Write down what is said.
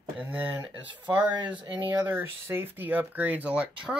And then as far as any other safety upgrades electronically,